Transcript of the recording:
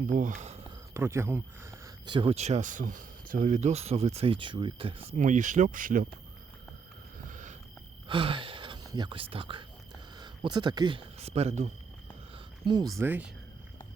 Бо протягом всього часу цього відосу ви це і чуєте. Мої шльоп-шльоп. Ай, якось так. Оце такий спереду музей.